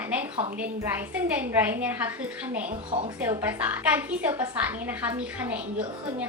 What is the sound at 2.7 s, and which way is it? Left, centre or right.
Speech, centre.